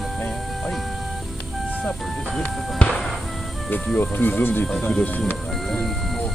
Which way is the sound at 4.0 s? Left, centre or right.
Left.